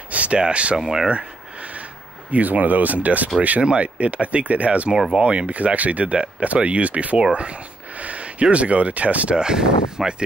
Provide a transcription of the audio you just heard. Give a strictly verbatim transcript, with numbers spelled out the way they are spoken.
stash somewhere. Use one of those in desperation. It might, it, I think that has more volume because I actually did that. That's what I used before years ago to test uh, my theory.